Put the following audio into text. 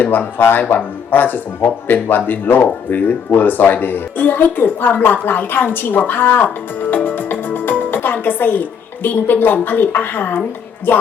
เป็นวันคล้ายวันพระราชสมภพเป็นวันดินโลกหรือ World Soil Day เอื้อให้เกิดความหลากหลายทางชีวภาพ การเกษตร ดินเป็นแหล่งผลิตอาหารยา